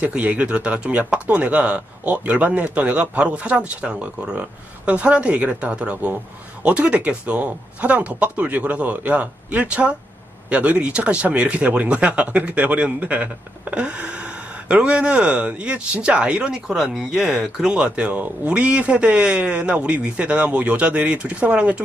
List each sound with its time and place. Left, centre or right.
0.0 s speech: centre